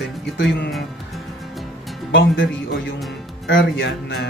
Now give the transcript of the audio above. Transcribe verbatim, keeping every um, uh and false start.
Ito yung boundary o yung area na.